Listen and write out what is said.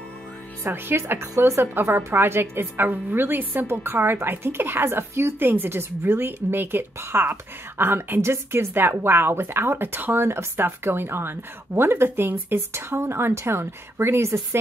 So here's a close-up of our project. It's a really simple card, but I think it has a few things that just really make it pop and just gives that wow without a ton of stuff going on. One of the things is tone on tone. We're going to use the same